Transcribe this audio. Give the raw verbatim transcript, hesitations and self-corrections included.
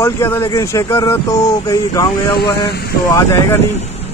Call किया था लेकिन शेखर तो कहीं गांव गया हुआ है तो आज आएगा नहीं।